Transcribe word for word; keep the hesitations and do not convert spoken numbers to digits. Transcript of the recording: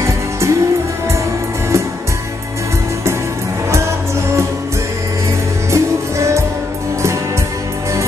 You I don't think you care.